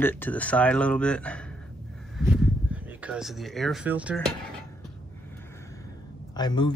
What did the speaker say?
It to the side a little bit because of the air filter. I moved.